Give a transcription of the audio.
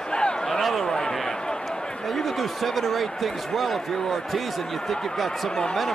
Another right hand. Now you can do 7 or 8 things well if you're Ortiz and you think you've got some momentum.